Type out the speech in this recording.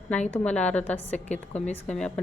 नाही तुम्हाला अर्धा तास शक्य, कमीत कमी आपण.